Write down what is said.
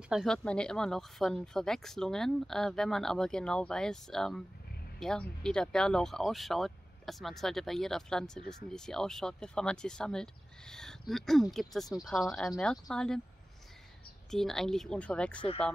Manchmal hört man ja immer noch von Verwechslungen, wenn man aber genau weiß, ja, wie der Bärlauch ausschaut. Also man sollte bei jeder Pflanze wissen, wie sie ausschaut, bevor man sie sammelt. Gibt es ein paar Merkmale, die ihn eigentlich unverwechselbar